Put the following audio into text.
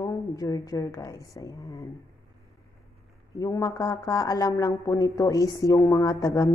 Jerjer guys. Ayan. Yung makakaalam lang po nito is yung mga taga